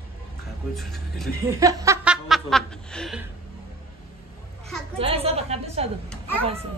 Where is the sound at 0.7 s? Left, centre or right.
Centre.